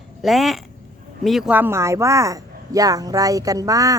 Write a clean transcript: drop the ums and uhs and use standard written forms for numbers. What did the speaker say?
และ มีความหมายว่าอย่างไรกันบ้าง